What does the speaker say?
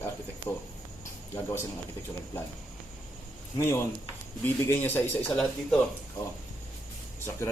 Arkitekto. Gagawa siya ng architectural plan. Ngayon, ibibigay niya sa isa-isa lahat dito. Oh, structural.